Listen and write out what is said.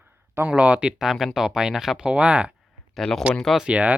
ต้องรอติดตามกันต่อไปนะครับ เพราะว่าแต่ละคนก็เสีย